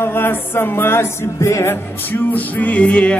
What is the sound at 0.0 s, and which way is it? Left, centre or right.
Music, left.